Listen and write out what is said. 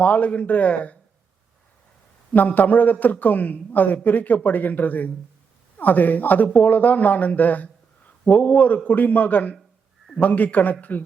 ஆளுகின்ற நம் தமிழகத்திற்கும் அது பிரிக்கப்படுகின்றது. அது போல தான் நான் இந்த ஒவ்வொரு குடிமகன் வங்கி கணக்கில்.